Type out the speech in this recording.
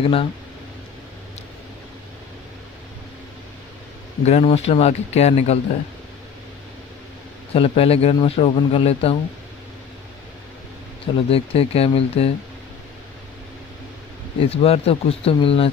देखना grand master में आके क्या निकलता है। चलो पहले grand master open कर लेता हूँ। चलो देखते हैं क्या मिलते हैं। इस बार तो कुछ तो मिलना।